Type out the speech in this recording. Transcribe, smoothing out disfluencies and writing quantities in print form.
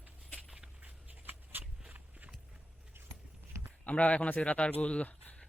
আমরা এখন আছি রাতারগুল।